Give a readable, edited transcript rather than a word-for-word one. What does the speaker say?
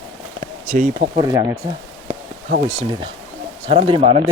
제2폭포를 향해서 가고 있습니다. 사람들이 많은데.